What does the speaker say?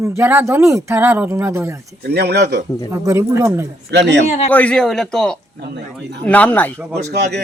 যারা ধনী তারা অরুণোদয় আছে, নিয়ম হলো তো আর গরিবগুলোর নাই। এটা নিয়ম। কইছে হইলে তো নাম নাই। ঘুষ খাওয়া।